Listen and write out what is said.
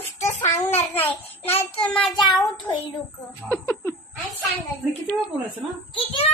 गोष्ट सांगणार नाही, नाहीतर माझ्या आउट होईल लोक. आणि सांगायचं. आणि किती वेळा बोलायचं ना? किती.